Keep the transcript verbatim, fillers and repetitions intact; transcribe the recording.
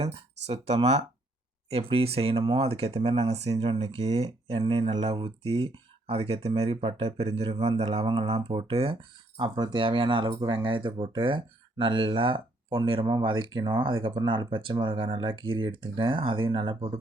சுத்தமாக எப்படி செய்யணுமோ அதுக்கேற்ற மாதிரி நாங்கள் செஞ்சோம் இன்றைக்கி. எண்ணெய் நல்லா ஊற்றி அதுக்கேற்ற மாதிரி பட்டை பெருஞ்சீரகம் அந்த லவங்கம்லாம் போட்டு அப்புறம் தேவையான அளவுக்கு வெங்காயத்தை போட்டு நல்லா பொன்னிறமாக வதக்கணும். அதுக்கப்புறம் நாலு பச்சை மிளகாய் நல்லா கீறி எடுத்துக்கிட்டேன். அதையும் நல்லா போட்டு.